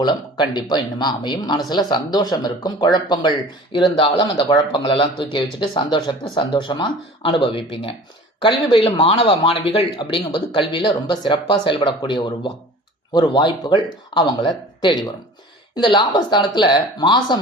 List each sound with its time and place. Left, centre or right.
0.0 s speech: centre